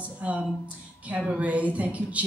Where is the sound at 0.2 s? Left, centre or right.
Right.